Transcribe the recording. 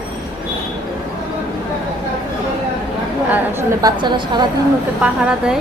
আর আসলে বাচ্চারা সারাদিন ওকে পাহারা দেয়।